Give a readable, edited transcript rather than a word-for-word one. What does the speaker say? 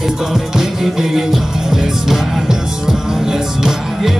It's gonna biggie, biggie. Let's ride, let's ride, let's ride. Yeah.